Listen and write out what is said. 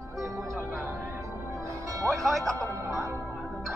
นี่ผู้ชมมา โอ้ยเขาให้ตัดตรงหัว